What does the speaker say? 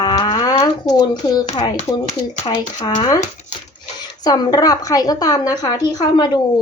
คุณคือใคร คุณคือใครคะ สำหรับใครก็ตามนะคะที่เข้ามาดู